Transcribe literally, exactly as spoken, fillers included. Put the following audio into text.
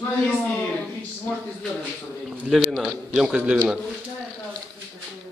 Есть и электрический. Можете сделать со временем. Для вина. Емкость для вина.